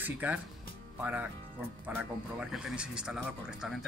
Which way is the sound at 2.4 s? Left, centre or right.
Centre.